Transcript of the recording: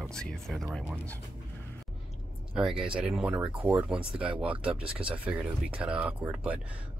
See if they're the right ones. Alright guys, I didn't want to record once the guy walked up just because I figured it would be kind of awkward, but